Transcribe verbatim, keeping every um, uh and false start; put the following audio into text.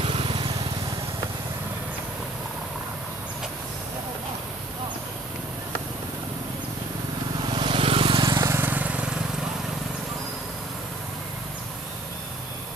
(no speech)